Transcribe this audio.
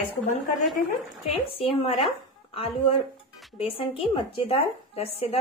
इसको बंद कर देते हैं। फ्रेंड्स, ये हमारा आलू और बेसन की मजेदार रस्सेदार।